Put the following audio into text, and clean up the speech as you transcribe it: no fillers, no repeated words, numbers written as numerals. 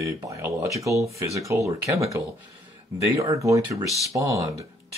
Biological, physical, or chemical, they are going to respond.